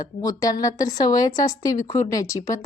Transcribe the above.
मोत्यांना तर सवयच असते विखुरण्याची, पण.